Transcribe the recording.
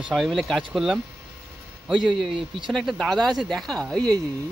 সবাই মিলে কাজ করলাম। ওই যে পিছনে একটা দাদা আছে দেখা, ওই যে।